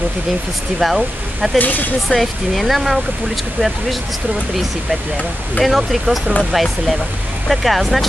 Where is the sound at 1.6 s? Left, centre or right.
Left.